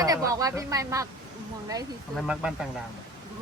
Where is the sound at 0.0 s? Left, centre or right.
Centre.